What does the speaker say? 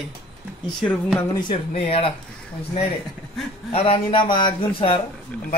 इसोर बुंनांगोन इसोर। नै आदा खनसे नायनाय, आदानि नामा गोमसार।